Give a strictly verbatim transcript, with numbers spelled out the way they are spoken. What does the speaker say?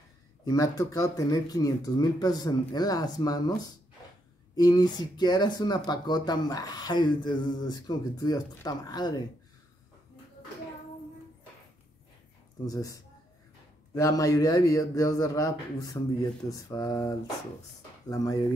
Y me ha tocado tener quinientos mil pesos en, en las manos. Y ni siquiera es una pacota. Ay, es, es como que tú digas, puta madre. Entonces, la mayoría de videos de rap usan billetes falsos. La mayoría.